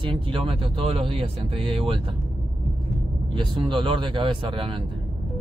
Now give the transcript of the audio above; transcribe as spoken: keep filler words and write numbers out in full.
cien kilómetros todos los días entre ida y vuelta. Y es un dolor de cabeza realmente.